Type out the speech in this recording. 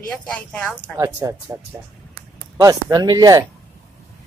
लिया चाहिए था और। अच्छा, बस धन मिल जाए।